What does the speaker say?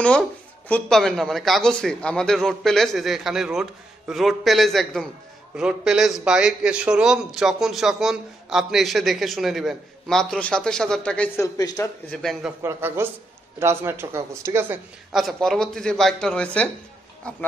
কোনো খুঁত পাবেন না, মানে কাগজে আমাদের রোড প্যালেস, এই যে এখানে road palace, একদম road palace bike এর শোরুম, যখন যখন আপনি এসে দেখে শুনে নেবেন। মাত্র 27,000 টাকায় সেলফ স্টার্ট, এই যে ব্যাংক ড্রপ করা কাগজ, রাজ মেট্রো কাগজ, ঠিক আছে। আচ্ছা, পরবর্তী যে বাইকটা রয়েছে আপনার।